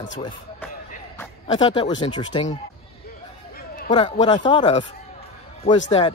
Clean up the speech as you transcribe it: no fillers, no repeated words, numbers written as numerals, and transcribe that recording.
With. I thought that was interesting. What I thought of was that